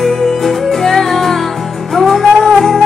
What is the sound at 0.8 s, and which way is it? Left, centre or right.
Music, centre.